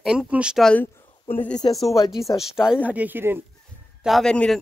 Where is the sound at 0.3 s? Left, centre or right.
Centre.